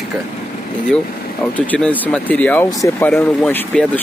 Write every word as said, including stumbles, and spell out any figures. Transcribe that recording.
Entendeu? Eu tô tirando esse material, separando algumas pedras.